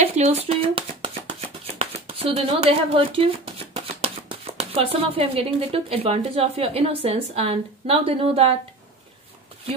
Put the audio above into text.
Close to you, so they know they have hurt you. For some of you, I'm getting they took advantage of your innocence and now they know that you